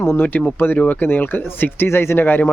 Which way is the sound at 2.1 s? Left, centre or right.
Left.